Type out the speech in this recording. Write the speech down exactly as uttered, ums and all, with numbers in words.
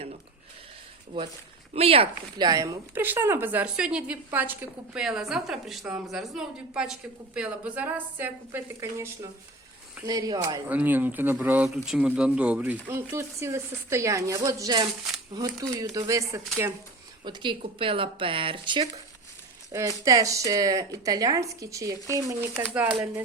Вот. Ми як купляємо? Прийшла на базар, сьогодні дві пачки купила, завтра прийшла на базар, знову дві пачки купила, бо зараз це купити, звісно, нереально. А ні, ну ти набрала тут чемодан добрий. Ну, тут ціле состояние. От вже готую до висадки. От такий купила перчик. Е, Теж е, італійський, чи який мені казали, не.